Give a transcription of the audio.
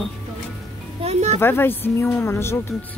Давай возьмем, она желтым цветом.